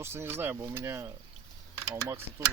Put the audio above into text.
Просто не знаю, у меня, а у Макса тоже.